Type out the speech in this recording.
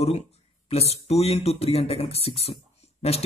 Plus 2 into 3 అంటే కనుక 6. Next.